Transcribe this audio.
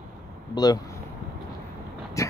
Blue.